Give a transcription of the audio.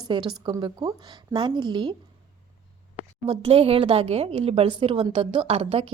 ಸೇರಿಸ್ಕೊಬೇಕು. ನಾನಿಲ್ಲಿ ಮೊದಲೇ ಹೇಳ್ದಾಗೆ ಇಲ್ಲಿ ಬಳಸಿರುವಂಥದ್ದು ಅರ್ಧ.